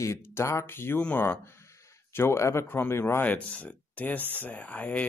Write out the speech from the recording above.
Dark humor. Joe Abercrombie writes, this I